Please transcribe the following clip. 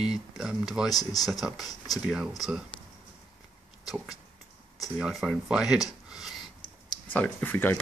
device is set up to be able to talk to the iPhone via HID. So if we go